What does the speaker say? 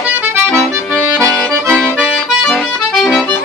(no speech)